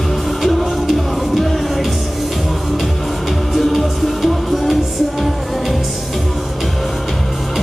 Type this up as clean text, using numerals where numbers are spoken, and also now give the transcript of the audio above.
God complex. Du hast kapot mijn seks.